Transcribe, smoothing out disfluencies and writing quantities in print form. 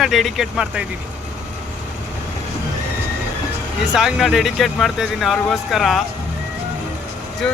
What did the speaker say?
Dedicate ಮಾಡ್ತಾ ಇದ್ದೀನಿ. ಈ ಸಾಂಗ್ನ ಡೆಡಿಕೇಟ್ ಮಾಡ್ತಾ ಇದ್ದೀನಿ ಅವ್ರಿಗೋಸ್ಕರ.